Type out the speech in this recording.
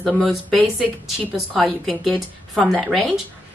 The most basic, cheapest car you can get from that range.